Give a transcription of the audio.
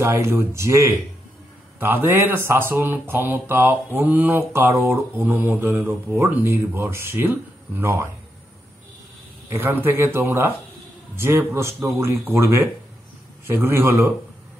চাইল যে তাদের শাসন ক্ষমতা অন্য কারোর অনুমোদনের ওপর নির্ভরশীল নয়। এখান থেকে তোমরা যে প্রশ্নগুলি করবে সেগুলি হলো,